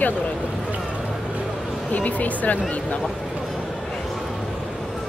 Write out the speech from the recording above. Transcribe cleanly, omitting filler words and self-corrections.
신기하더라 이거. Baby face라는 게 있나 봐.